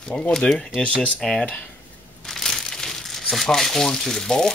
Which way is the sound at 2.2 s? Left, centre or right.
Centre.